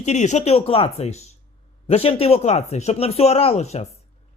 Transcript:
Телевизор. Что ты его клацаешь? Зачем ты его клацаешь? Чтоб на все орало сейчас?